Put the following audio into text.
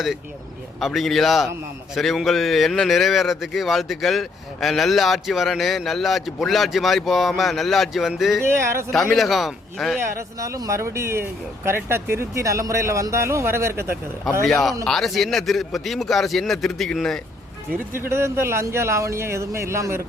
முடியாது, முடியாது. அப்படிங்கிறீங்களா? ஆமாம். சரி, உங்கள் என்ன நிறைவேறதுக்கு வாழ்த்துக்கள். நல்ல ஆட்சி வரணும், நல்ல ஆட்சி, பொள்ளாட்சி மாதிரி போகாம நல்ல ஆட்சி வந்து இதே அரசு தமிழகம். இதே அரசுனாலும் மறுபடி கரெக்டாக திருத்தி நல்ல முறையில் வந்தாலும் வரவேற்கத்தக்கது. அப்படியா? அதனால ஒண்ணும் அரசு என்ன இப்போ திமுக அரசு என்ன திருத்திக்கணும்? திருத்திக்கிட்டது இந்த லஞ்ச லாவணியம் எதுவுமே இல்லாமல்.